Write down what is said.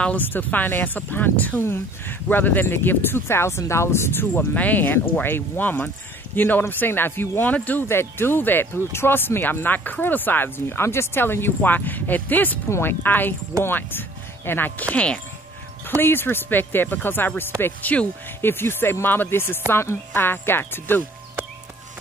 To finance a pontoon rather than to give $2,000 to a man or a woman. You know what I'm saying? Now, if you want to do that, do that. Trust me, I'm not criticizing you. I'm just telling you why at this point I want and I can't. Please respect that, because I respect you if you say, Mama, this is something I got to do.